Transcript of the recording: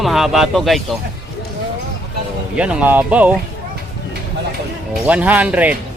Mahaba to guys, oh. Oh, yan ang haba, oh. Oh, 100.